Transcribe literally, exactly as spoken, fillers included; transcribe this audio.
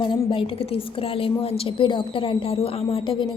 మనం బయటకు తీసుకురాలేము అని చెప్పి డాక్టర్ అంటారు. ఆ మాట విన.